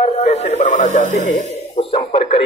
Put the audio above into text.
Cassette बनवाना चाहते हैं तो संपर्क करें।